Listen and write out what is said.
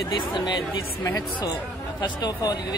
This Mahotsav, first of all, we